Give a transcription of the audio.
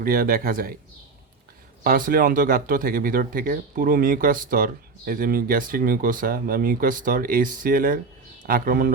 দেখা যায়। পাকস্থলীর অন্তর্গাত্র থেকে ভিতর থেকে পুরো মিউকাস স্তর, এই যে গ্যাস্ট্রিক মিউকোসা বা মিউকাস স্তর HCl এর আক্রমণ।